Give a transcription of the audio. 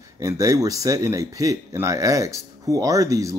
And they were set in a pit. And I asked, Who are these,